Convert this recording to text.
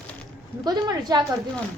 मी कधी म्हणलं चहा करते म्हणून?